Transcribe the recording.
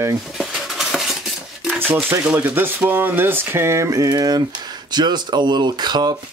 So let's take a look at this one. This came in just a little cup.